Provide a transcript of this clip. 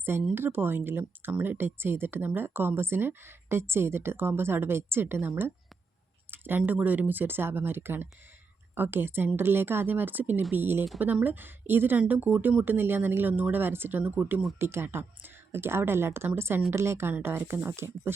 Centre പോയിൻറ്റിലും നമ്മൾ touch ചെയ്തിട്ട്, നമ്മുടെ കോമ്പസിന് ടച്ച് ചെയ്തിട്ട് കോമ്പസ് അവിടെ വെച്ചിട്ട് നമ്മൾ രണ്ടും കൂടി ഒരുമിച്ച് ഒരു ചാപം വരയ്ക്കുകയാണ്. ഓക്കെ, സെൻറ്ററിലേക്ക് ആദ്യം വരച്ച് പിന്നെ ബിയിലേക്ക്. അപ്പോൾ നമ്മൾ ഇത് രണ്ടും കൂട്ടിമുട്ടുന്നില്ല എന്നുണ്ടെങ്കിൽ ഒന്നുകൂടെ വരച്ചിട്ടൊന്ന് കൂട്ടി മുട്ടിക്കാം കേട്ടോ. ഓക്കെ, അവിടെ അല്ല കേട്ടോ, നമ്മുടെ സെൻറ്ററിലേക്കാണ് കേട്ടോ വരയ്ക്കുന്നത്. ഓക്കെ, ഇപ്പോൾ.